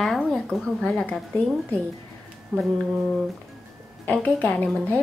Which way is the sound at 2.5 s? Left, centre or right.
Centre.